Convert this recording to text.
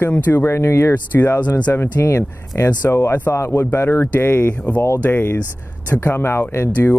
Welcome to a brand new year. It's 2017, and so I thought what better day of all days to come out and do